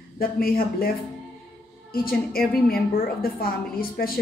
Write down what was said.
That may have left each and every member of the family, especially.